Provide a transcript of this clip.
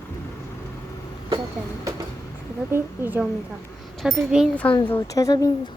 짜잔. 최서빈 이재호입니다. 최서빈 선수, 최서빈.